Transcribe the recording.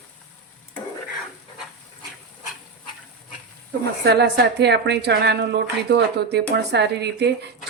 તો મસાલા સાથે આપણે ચણાનો લોટ લીધો હતો તે પણ સારી રીતે.